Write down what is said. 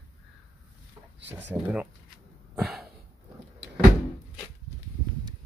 Сейчас я уберу.